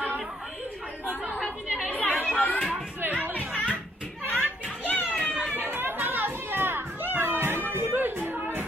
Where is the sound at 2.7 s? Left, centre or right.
Right.